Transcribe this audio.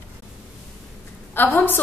अब हम